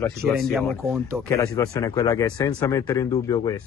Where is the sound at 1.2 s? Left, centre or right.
Centre.